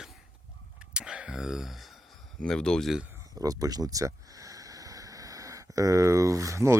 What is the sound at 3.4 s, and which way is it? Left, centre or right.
Speech, right.